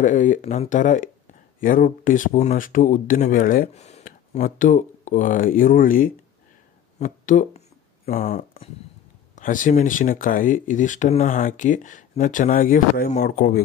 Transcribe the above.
ನಂತರ 2 ಟೀ ಸ್ಪೂನಷ್ಟು ಉದ್ದಿನಬೇಳೆ ಮತ್ತು ಈರುಳ್ಳಿ ಮತ್ತು ಹಸಿಮೆಣಸಿನಕಾಯಿ ಇದಿಷ್ಟನ್ನು ಹಾಕಿ ಚೆನ್ನಾಗಿ ಫ್ರೈ ಮಾಡ್ಕೋಬೇಕು.